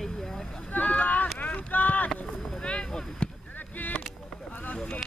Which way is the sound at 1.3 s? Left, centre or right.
Left.